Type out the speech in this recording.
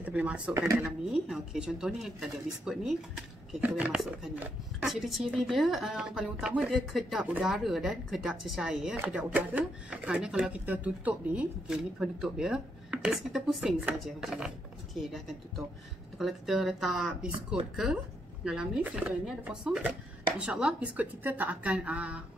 Kita boleh masukkan dalam ni. Okey, contohnya kita ada biskut ni. Okey, kita boleh masukkan ni. Ciri-ciri dia yang paling utama, dia kedap udara dan kedap cecair ya. Kedap udara kerana kalau kita tutup ni, okey, ni penutup dia. Just kita pusing saja macam ni. Okey, dia akan tutup. Kalau kita letak biskut ke dalam ni, contohnya ni ada kosong, insya-Allah biskut kita tak akan